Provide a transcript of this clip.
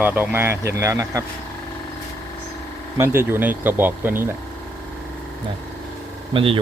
อดออกมาเห็นแล้วนะครับ มันจะอยู่ในกระบอกตัวนี้แหละ นะ มันจะอยู่